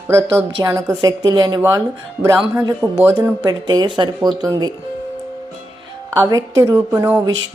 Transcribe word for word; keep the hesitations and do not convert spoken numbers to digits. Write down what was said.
వ్రతోధ్యానకు శక్తి లేని వాళ్ళు బ్రాహ్మణులకు భోజనం పెడితే సరిపోతుంది. అవ్యక్త రూపిణో విష్ణు.